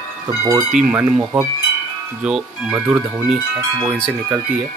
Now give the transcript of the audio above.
तो बहुत ही मनमोहक जो मधुर ध्वनि है वो इनसे निकलती है।